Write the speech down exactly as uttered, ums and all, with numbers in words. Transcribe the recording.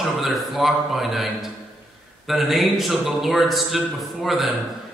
Over their flock by night. Then an angel of the Lord stood before them,